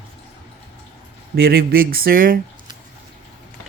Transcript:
Very big, sir.